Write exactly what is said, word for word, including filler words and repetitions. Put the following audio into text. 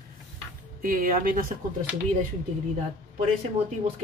Eh, amenazas contra su vida y su integridad. Por ese motivo es que